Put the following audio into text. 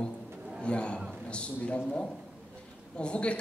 Yabo. Ndasubiramo, muvuge.